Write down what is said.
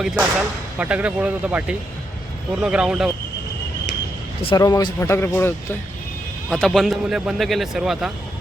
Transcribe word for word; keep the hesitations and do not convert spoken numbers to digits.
बघितलं असाल, फटाकडे फोडत होतं पाठी पूर्ण ग्राउंड. तर सर्व मग फटाकडे फोडत होते. आता बंद मुले बंद केले सर्व आता.